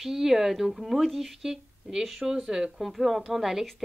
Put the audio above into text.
Puis donc modifier les choses qu'on peut entendre à l'extérieur.